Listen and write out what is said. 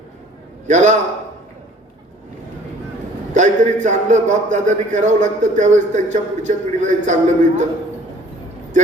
याला काहीतरी चांगलं बाप दादांनी करावं लागतं, त्यावेळेस त्यांच्या पुढच्या पिढीलाही चांगलं मिळतं.